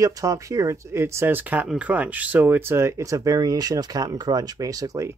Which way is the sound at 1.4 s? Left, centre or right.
Right.